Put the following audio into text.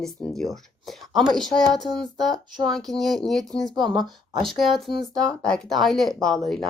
diyor. Ama iş hayatınızda şu anki niyetiniz bu ama aşk hayatınızda belki de aile bağlarıyla.